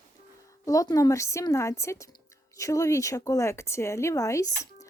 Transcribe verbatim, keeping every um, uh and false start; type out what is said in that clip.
Лот номер сімнадцять. Чоловіча колекція Levi's.